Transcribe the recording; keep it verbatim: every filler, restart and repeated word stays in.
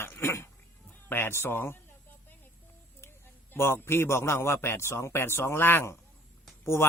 แปดสอง บอกพี่บอกน้องว่าแปดสองแปดสองล่าง ปูว่า